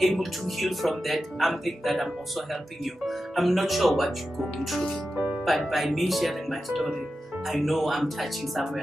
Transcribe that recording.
Able to heal from that, I think that I'm also helping you. I'm not sure what you're going through, but by me sharing my story, I know I'm touching somewhere.